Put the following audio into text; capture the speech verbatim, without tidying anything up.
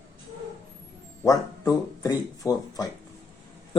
One two three four five.